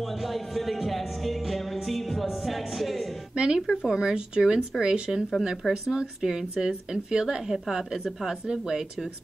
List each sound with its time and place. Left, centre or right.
0.0 s music: centre
3.3 s a sound: centre
3.6 s speech: centre